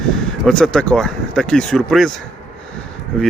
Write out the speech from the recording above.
Оце такий сюрприз.